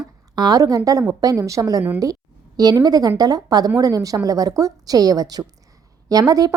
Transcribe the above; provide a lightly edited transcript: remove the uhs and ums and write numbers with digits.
6 గంటల 30 నిమిషముల నుండి 8 గంటల 13 నిమిషముల వరకు చేయవచ్చు. యమదీపం.